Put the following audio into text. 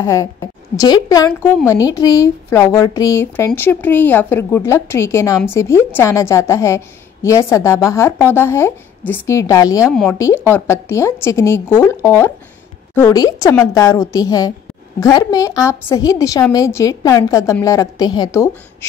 है। Jade plant को money tree, flower tree, friendship tree या फिर good luck tree के नाम से भी जाना जाता है। यह सदाबहार पौधा है जिसकी डालियां मोटी और पत्तियां चिकनी, गोल और थोड़ी चमकदार होती हैं। घर में आप सही दिशा में जेड प्लांट का गमला रखते हैं तो